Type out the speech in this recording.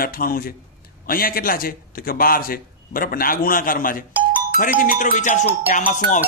98 છે. અહીંયા કેટલા છે? તો કે 12 છે, બરાબર ને? આ ગુણાકારમાં છે. ફરીથી મિત્રો વિચારશો કે આમાં શું આવશે?